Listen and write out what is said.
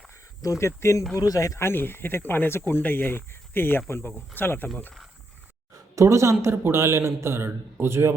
2 ते 3 बुरुज आहेत आणि इथे एक पाण्याचं कुंडही आहे, तेही आपण बघू. चला तर मग. थोडंसं अंतर पुढं आल्यानंतर उजव्या.